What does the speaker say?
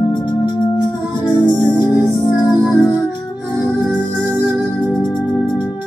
Follow the sun.